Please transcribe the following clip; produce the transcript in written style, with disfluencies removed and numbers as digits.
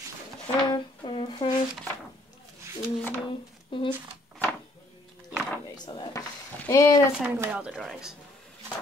Yeah, you guys saw that. And that's technically all the drawings.